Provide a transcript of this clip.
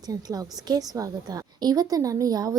ವ್ಲಾಗ್ಸ್ಗೆ ಸ್ವಾಗತ. ಇವತ್ತು ನಾನು ಯಾವ